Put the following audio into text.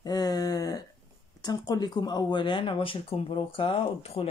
تنقول لكم اولا عواشركم مبروكه ودخول.